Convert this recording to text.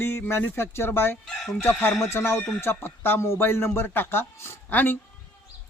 Manufacture bye तुमच्या फार्मचं नाव, तुमचा पत्ता, मोबाईल नंबर टाका आणि.